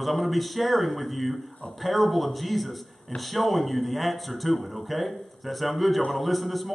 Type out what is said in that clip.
I'm going to be sharing with you a parable of Jesus and showing you the answer to it, okay? Does that sound good? Y'all want to listen this morning?